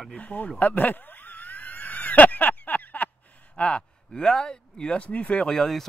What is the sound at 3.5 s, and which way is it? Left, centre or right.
Speech, left.